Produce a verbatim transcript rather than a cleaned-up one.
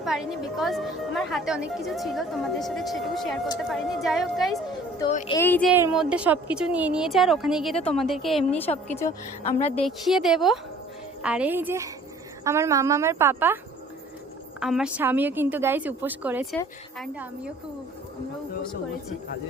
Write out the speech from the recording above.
পারিনি, because আমার হাতে অনেক কিছু ছিল, তোমাদের সাথে সেটুকু শেয়ার করতে পারিনি। যাই হোক গাইস, তো এই যে এর মধ্যে সব কিছু নিয়ে নিয়েছে, আর ওখানে গিয়ে তো তোমাদেরকে এমনি সব কিছু আমরা দেখিয়ে দেব। আর এই যে আমার মামা, আমার পাপা, আমার স্বামীও কিন্তু গাইস উপোস করেছে, অ্যান্ড আমিও খুব আমরা উপোস করেছি।